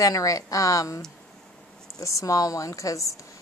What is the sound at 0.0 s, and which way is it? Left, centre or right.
A woman's voice, left.